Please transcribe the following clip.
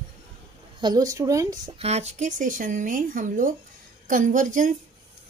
Hello students, आज के session में हम लोग कन्वर्जेंस।